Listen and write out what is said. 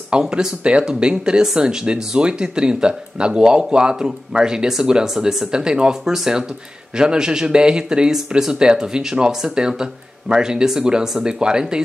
Há um preço teto bem interessante de 18,30 na GOAL 4, margem de segurança de 79%, já na GGBR 3, preço teto 29,70, margem de segurança de